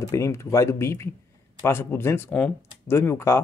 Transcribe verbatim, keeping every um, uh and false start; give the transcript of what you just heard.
Do perímetro vai do B I P, passa por duzentos ohm, dois mil K.